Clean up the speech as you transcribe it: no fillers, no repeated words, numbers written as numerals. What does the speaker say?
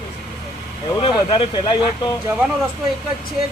એવું ને વધારે ફેલાયું હોત તો? જવાનો રસ્તો એક જ છે.